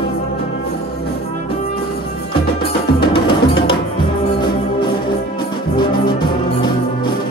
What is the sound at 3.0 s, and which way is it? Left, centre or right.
Music, centre.